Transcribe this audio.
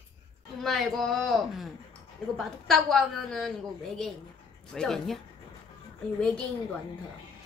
엄마 이거 맛없다고 하면은 이거 외계인이야. 진짜 외계인이야? 아니 외계인도 아닌 사람.